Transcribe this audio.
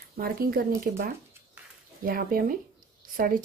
Marking करने के बाद यहाँ पे हमें 4.5।